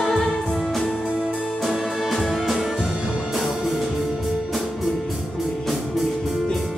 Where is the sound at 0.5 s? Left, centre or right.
Centre.